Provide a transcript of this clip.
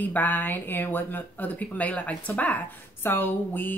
Buying and what other people may like to buy. So we